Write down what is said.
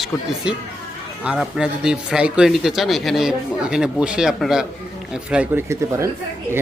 করতেছি। আর আপনারা যদি ফ্রাই করে নিতে চান, এখানে এখানে বসে আপনারা ফ্রাই করে খেতে পারেন।